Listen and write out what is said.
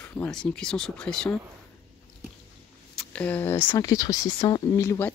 Voilà, c'est une cuisson sous pression. 5 litres 600, 1000 watts.